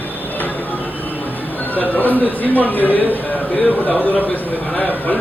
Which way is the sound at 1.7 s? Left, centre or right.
Left.